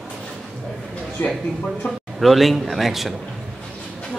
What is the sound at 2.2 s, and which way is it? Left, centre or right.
Speech, centre.